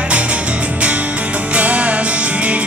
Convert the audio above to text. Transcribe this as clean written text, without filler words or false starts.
新しい。